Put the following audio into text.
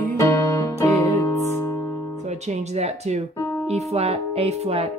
It's. So I change that to E flat, A flat,